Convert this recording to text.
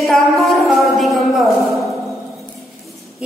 श्वेतांबर और दिगंबर।